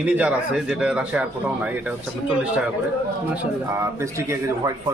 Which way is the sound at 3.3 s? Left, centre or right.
Centre.